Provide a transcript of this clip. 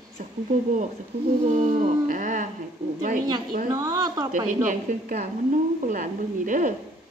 ສາວຄູບໍ່ບອກ ສາວຄູບໍ່ບອກ. ໃຫ້ອຸບໄວ້ ຈະມີຫຍັງອີກເນາະຕໍ່ໄປ ຈະເຮັດຫຍັງເຄິ່ງກາງມັນເນາະ ພວກຫຼານເບິ່ງນີ້ເດີ.